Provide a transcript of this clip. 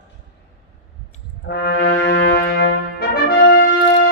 (no speech)